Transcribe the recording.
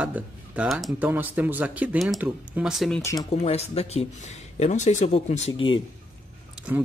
Tá? Então nós temos aqui dentro uma sementinha como essa daqui. Eu não sei se eu vou conseguir.